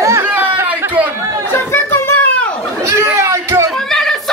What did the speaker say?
Yeah, Icon. Je fais comment? Yeah, Icon. On met le